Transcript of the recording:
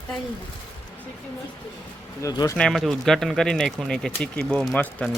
જો જોશના એમાંથી ઉદ્ઘાટન કરી નાખ્યું નહીં કે ચીકી બહુ મસ્ત.